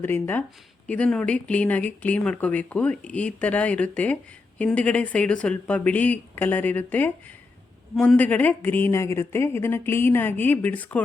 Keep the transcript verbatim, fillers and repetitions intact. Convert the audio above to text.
ಇದು ನೋಡಿ, ಕ್ಲೀನಾಗಿ ಕ್ಲೀನ್ ಮಾಡ್ಕೋಬೇಕು. ಈ ಥರ ಇರುತ್ತೆ. ಹಿಂದ್ಗಡೆ ಸೈಡು ಸ್ವಲ್ಪ ಬಿಳಿ ಕಲರ್ ಇರುತ್ತೆ, ಮುಂದ್ಗಡೆ ಗ್ರೀನ್ ಆಗಿರುತ್ತೆ. ಇದನ್ನು ಕ್ಲೀನಾಗಿ ಬಿಡಿಸ್ಕೊಂಡು.